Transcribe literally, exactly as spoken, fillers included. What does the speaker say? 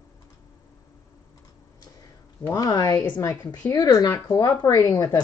Why is my computer not cooperating with us?